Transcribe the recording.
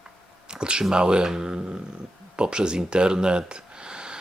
Otrzymałem poprzez internet.